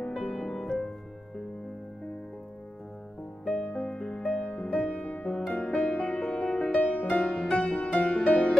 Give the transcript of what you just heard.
(no speech)